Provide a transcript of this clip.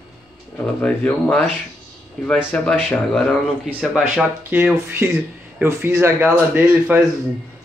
Ela vai ver o macho e vai se abaixar. Agora ela não quis se abaixar porque eu fiz a gala dele faz.